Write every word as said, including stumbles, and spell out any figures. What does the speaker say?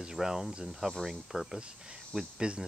His rounds in hovering purpose, with business.